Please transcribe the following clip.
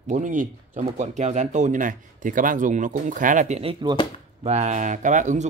40.000 cho một cuộn keo dán tôn như này thì các bác dùng nó cũng khá là tiện ích luôn. Và các bác ứng dụng.